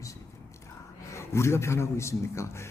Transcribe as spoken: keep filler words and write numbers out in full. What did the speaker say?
있어야 됩니다. 우리가 변하고 있습니까?